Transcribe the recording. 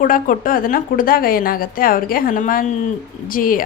ಕೂಡ ಕೊಟ್ಟು ಅದನ್ನು ಕುಡಿದಾಗ ಏನಾಗುತ್ತೆ, ಅವ್ರಿಗೆ ಹನುಮಾನ್ಜಿ.